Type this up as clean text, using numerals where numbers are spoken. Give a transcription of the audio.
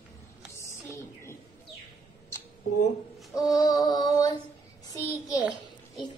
C O O C K.